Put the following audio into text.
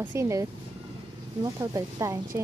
Xin lỗi, muab thau tawm tais ntshe.